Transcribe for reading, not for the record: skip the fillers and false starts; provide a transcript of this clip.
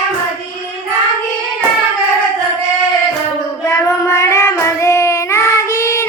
मधी नागिन गरजते. उभ्या बोंबाड्यामध्ये नागिन.